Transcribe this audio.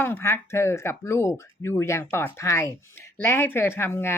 ห้องพักเธอกับลูกอยู่อย่างปลอดภัย และให้เธอทำงาน